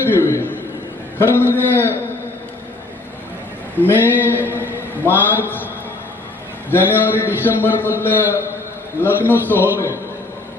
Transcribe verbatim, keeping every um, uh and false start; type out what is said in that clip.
देऊया. खरं म्हणजे मे, मार्च, जानेवारी, डिसेंबर मधले लग्न सोहळे.